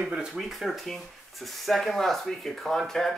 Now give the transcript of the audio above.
But it's week 13. It's the second last week of content.